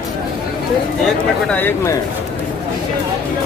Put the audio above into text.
एक मिनट बेटा, एक मिनट।